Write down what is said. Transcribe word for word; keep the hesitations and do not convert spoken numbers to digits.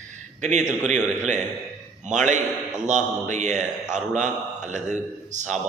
கண்ணியத்திற்குரியவர்களே, மழை அல்லாஹ்வுடைய அருளா அல்லது சாபம்?